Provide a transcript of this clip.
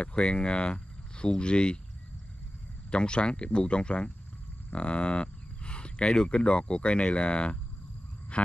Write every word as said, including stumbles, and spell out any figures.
Khoen uh, Fuji chống xoắn, cái bu chống xoắn. À, cái đường kính đọt của cây này là.